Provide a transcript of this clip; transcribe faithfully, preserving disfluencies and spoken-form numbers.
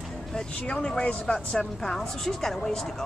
But she only weighs about seven pounds, so she's got a ways to go.